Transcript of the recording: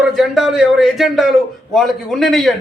జెండాలు ఎవరి ఎజెండాలు వాళ్ళకి ఉండనియ్యండి.